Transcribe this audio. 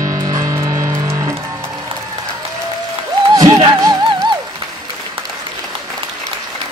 Vielen Dank.